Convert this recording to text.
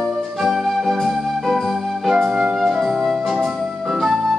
(no speech)